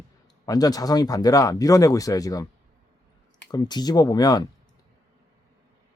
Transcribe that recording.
완전 자성이 반대라 밀어내고 있어요, 지금. 그럼 뒤집어 보면.